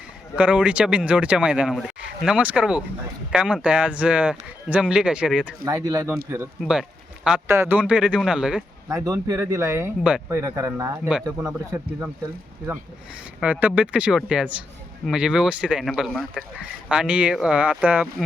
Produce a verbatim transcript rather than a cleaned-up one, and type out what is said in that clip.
करवडीच्या बिंजोडच्या मैदानामध्ये. नमस्कार भाऊ, काय म्हणताय आज अं, जमली का शर्यत? नाही, दिलाय दोन फेर. बर, आता दोन फेरे देऊन आलं का? नाही, दोन फेरं दिलाय. बर. पैरकरांना. त्यांच्या कुणाबरोबर शर्ती जमतील ती जमतील. अं, तब्येत कशी वाटते आज? म्हणजे व्यवस्थित आहे ना बलमा आता? आणि अं, आता?